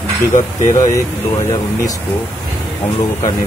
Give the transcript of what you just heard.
विगत 13/1/2019 को हम लोगों का।